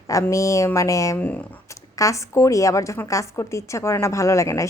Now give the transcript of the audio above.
আমি মানে কাজ করি, আবার যখন কাজ করতে ইচ্ছা করে না, ভালো লাগে না।